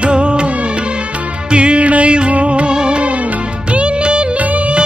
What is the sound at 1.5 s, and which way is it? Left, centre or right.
Music, right.